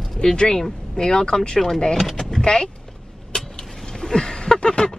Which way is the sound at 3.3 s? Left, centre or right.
Left.